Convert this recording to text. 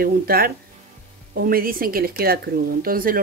Preguntar o me dicen que les queda crudo. Entonces lo